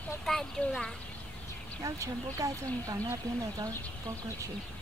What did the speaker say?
都盖住了。要全部盖住，你把那边的都拨过去。